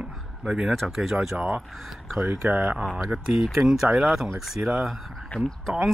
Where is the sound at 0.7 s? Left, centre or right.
Centre.